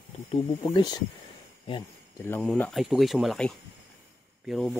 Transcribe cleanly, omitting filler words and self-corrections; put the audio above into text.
Tutubo pa guys. Ayan, dyan lang muna. Ay, ito guys, malaki. Pero